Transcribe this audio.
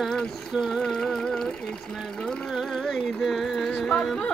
Su içmez olaydım.